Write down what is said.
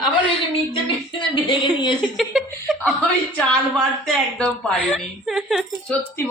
আবার এই যে মিক্সচার মেশিনে ভেঙে নিয়ে এসেছি। আমি চাল বাটতে একদম পারিনি সত্যি।